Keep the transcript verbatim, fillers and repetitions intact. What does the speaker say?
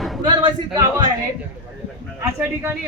पुनर्वसित गावं आहेत, अशा ठिकाणी.